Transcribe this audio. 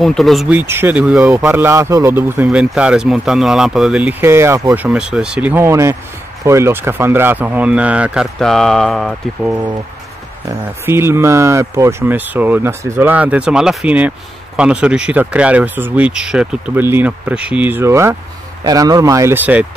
Appunto lo switch di cui vi avevo parlato l'ho dovuto inventare smontando una lampada dell'IKEA, poi ci ho messo del silicone, poi l'ho scafandrato con carta tipo film, poi ci ho messo il nastro isolante. Insomma, alla fine, quando sono riuscito a creare questo switch tutto bellino, preciso, erano ormai le 7.